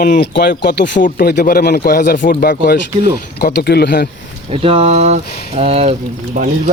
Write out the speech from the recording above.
কত ফুট হইতে পারে, মানে কয় হাজার ফুট বা কয় কিলো? কত কিলো? হ্যাঁ, এটা বাণির।